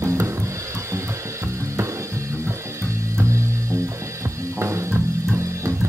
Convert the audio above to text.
(no speech)